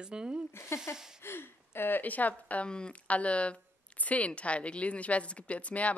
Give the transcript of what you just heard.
Ich habe alle 10 Teile gelesen. Ich weiß, es gibt jetzt mehr, aber